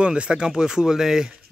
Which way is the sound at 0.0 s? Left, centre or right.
Right.